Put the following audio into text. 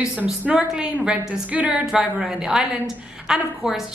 Do some snorkeling, rent a scooter, drive around the island, and of course